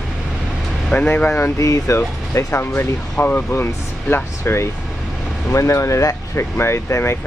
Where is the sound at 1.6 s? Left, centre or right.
Left.